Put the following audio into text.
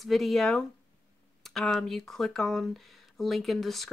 Video. You click on link in the description.